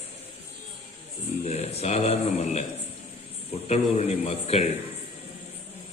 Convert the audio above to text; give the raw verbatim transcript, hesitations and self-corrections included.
இந்த சாதாரணம் அல்ல. பொட்டலூரணி மக்கள்.